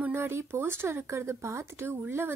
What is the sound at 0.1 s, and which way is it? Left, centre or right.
Speech, right.